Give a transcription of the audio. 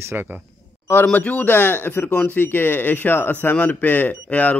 तीसरा का। और मौजूद हैं फ्रिक्वेंसी के एशिया 7 पे AR।